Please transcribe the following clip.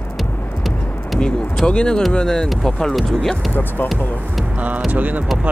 미국. 저기는 그러면은 버팔로 쪽이야? That's Buffalo. 아, 저기는 버팔로.